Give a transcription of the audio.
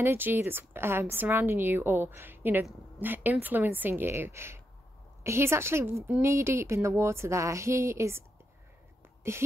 Energy that's surrounding you or, you know, influencing you. He's actually knee deep in the water there. He